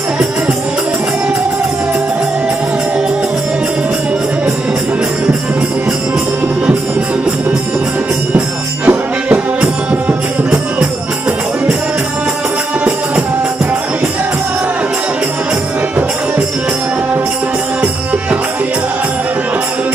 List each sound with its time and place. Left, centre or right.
8.8 s music: right